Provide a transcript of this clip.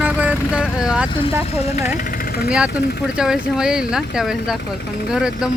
पर्यंत आतून दाखवलं नाही, पण मी आतून पुढच्या वेळेस जेव्हा येईल ना त्यावेळेस दाखवल. पण घर एकदम.